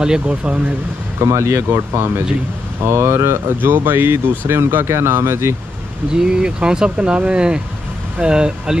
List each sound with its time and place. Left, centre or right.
0.0 s speech: centre
1.3 s speech: right
2.9 s speech: right
6.1 s speech: centre